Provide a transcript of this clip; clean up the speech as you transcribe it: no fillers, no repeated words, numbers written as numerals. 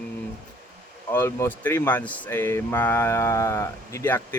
Almost 3 months eh ma-deactivate.